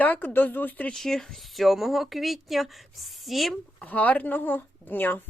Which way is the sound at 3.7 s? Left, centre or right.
Centre.